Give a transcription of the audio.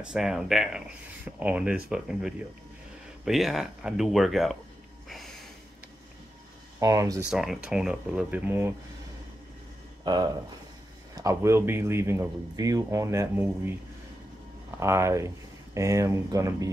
Sound down on this fucking video. But yeah, I do work out. Arms is starting to tone up a little bit more. I will be leaving a review on that movie. I am gonna be